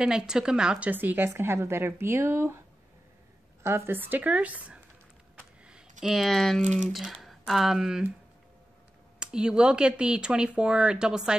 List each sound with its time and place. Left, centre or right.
0.0 s speech: centre
0.9 s speech: right
1.3 s a woman's voice: right
3.6 s a woman's voice: right
3.9 s speech: right
4.2 s speech: right
5.7 s a sound: centre
6.1 s speech: centre
7.0 s speech: centre
9.2 s speech: centre